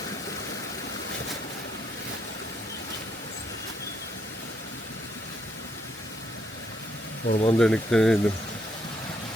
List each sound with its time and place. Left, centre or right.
7.3 s speech: left
7.6 s speech: centre